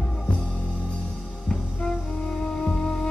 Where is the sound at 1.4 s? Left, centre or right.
Centre.